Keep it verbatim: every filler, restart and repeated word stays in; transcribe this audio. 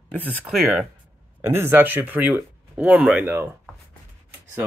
This is clear, and this is actually pretty warm right now. So.